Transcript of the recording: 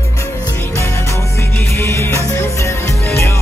Sim, ka na konsigi.